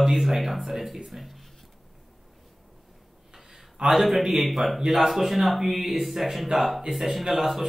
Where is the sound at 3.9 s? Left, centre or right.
Centre.